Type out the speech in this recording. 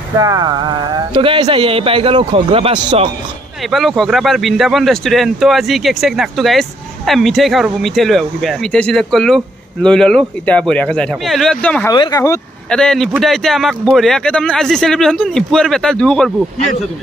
তো গাইছ, আহি আহি পাই গ'লো ঘগ্ৰাপাৰ চক, আহি পালো ঘগ্ৰাপাৰ বৃন্দাবন ৰেষ্টুৰেণ্ট। তো আজি কেক চেক নাকটো গাইছ, এই মিঠাই খাওঁ ৰ'ব, মিঠাই লৈ আহোঁ কিবা। মিঠাই চিলেক্ট কৰিলোঁ, লৈ ল'লো, এতিয়া বঢ়িয়াকৈ যাই থাকোঁ। আহিলো একদম হাইৱেৰ কাষত। ইয়াতে নিপুদা এতিয়া আমাক বঢ়িয়াকৈ, তাৰমানে আজি চেলিব্ৰেশ্যনটো নিপু আৰু বেটাৰ দুয়ো কৰিব।